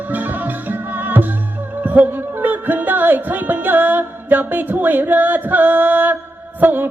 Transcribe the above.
ผมนึกขึ้นได้ใช้ปัญญา จะไปช่วยราชา ส่ง